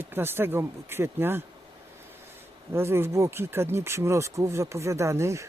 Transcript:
15 kwietnia. Razu już było kilka dni przymrozków zapowiadanych.